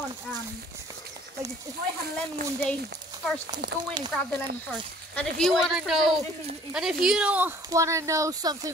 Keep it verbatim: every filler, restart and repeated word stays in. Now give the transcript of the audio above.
Um, like if, if I had a lemon one day, first he'd go in and grab the lemon first. And if you want to know, and if you don't want to know something.